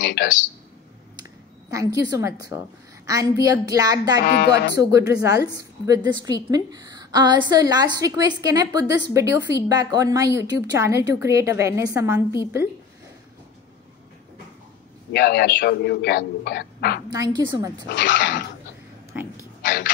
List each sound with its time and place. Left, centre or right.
0.0 s speech: left
1.7 s a woman's voice: centre
4.2 s a man's voice: left
4.7 s a woman's voice: centre
15.1 s a man's voice: left
17.1 s a woman's voice: centre
17.8 s speech: left
19.6 s a sound: left